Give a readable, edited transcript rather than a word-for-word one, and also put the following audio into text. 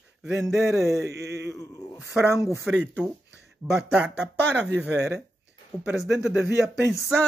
Vender frango frito, batata para viver. O presidente devia pensar.